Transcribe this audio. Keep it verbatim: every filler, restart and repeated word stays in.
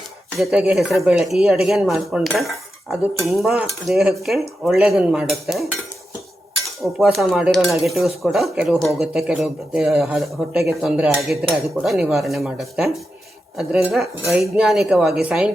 ಜೊತೆಗೆ ಹೆಸರುಬೇಳೆ ಈ ಅಡುಗೆನ ಮಾಡಿಕೊಂಡ್ರೆ ಅದು ತುಂಬ ದೇಹಕ್ಕೆ ಒಳ್ಳೆಯದನ್ನು ಮಾಡುತ್ತೆ. ಉಪವಾಸ ಮಾಡಿರೋ ನೆಗೆಟಿವ್ಸ್ ಕೂಡ ಕೆಲವು ಹೋಗುತ್ತೆ, ಕೆಲವು ಹೊಟ್ಟೆಗೆ ತೊಂದರೆ ಆಗಿದ್ದರೆ ಅದು ಕೂಡ ನಿವಾರಣೆ ಮಾಡುತ್ತೆ. ಅದರಿಂದ ವೈಜ್ಞಾನಿಕವಾಗಿ ಸೈಂಟಿಫಿಕ್.